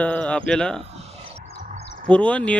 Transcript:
आपल्याला पूर्व.